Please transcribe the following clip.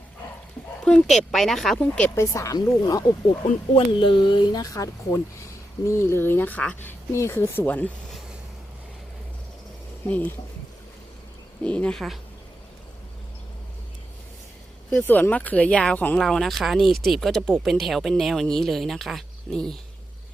เพิ่งเก็บไปนะคะ เพิ่งเก็บไป3ลูกเนาะอุบๆอ้วนๆเลยนะคะทุกคน นี่เลยนะคะ นี่คือสวน นี่ นี่นะคะ คือสวนมะเขือยาวของเรานะคะ นี่จีบก็จะปลูกเป็นแถวเป็นแนวอย่างนี้เลยนะคะ นี่